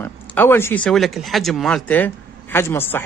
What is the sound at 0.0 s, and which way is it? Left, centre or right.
Speech, centre.